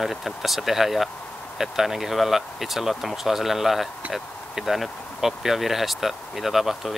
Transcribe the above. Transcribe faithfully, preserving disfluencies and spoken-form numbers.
Yrittänyt tässä tehdä ja että ainakin hyvällä itseluottamuksella sille lähde. Et pitää nyt oppia virheistä, mitä tapahtuu.